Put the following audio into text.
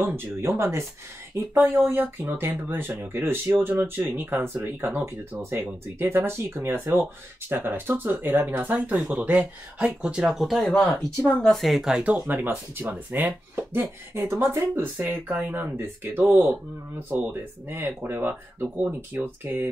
44番です。一般用医薬品の添付文書における使用上の注意に関する以下の記述の正誤について正しい組み合わせを下から一つ選びなさいということで、はい、こちら答えは1番が正解となります。1番ですね。で、まあ、全部正解なんですけど、そうですね。これはどこに気をつけ